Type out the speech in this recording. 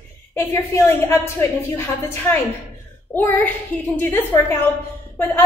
if you're feeling up to it and if you have the time. Or you can do this workout with